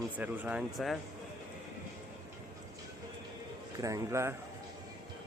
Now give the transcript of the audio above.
Różańce, kręgle.